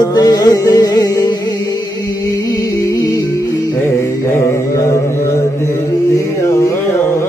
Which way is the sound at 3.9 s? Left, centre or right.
Left.